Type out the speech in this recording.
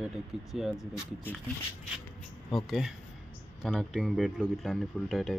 ఎక్కించి oil seal ఎక్కించేసి okay, connecting బెడ్లు గిట్ల అన్ని ఫుల్ టైట్.